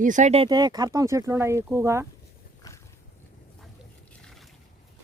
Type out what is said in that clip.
ఈ సైడ్ అయితే కర్తం చెట్లు ఉన్నాయి ఎక్కువగా.